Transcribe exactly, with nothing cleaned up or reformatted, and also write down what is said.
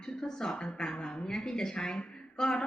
ชุดทดสอบต่างๆ เหล่านี้ที่จะใช้ก็ต้อง